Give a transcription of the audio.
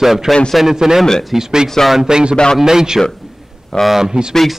Of transcendence and immanence. He speaks on things about nature. He speaks